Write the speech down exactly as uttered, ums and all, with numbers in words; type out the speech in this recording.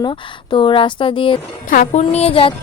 তো রাস্তা দিয়ে ঠাকুর নিয়ে যাচ্ছে।